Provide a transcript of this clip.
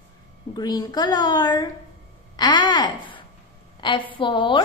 Green color. F. F for